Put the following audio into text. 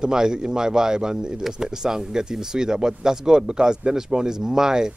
In my vibe, and it just make the song get even sweeter. But that's good because Dennis Brown is my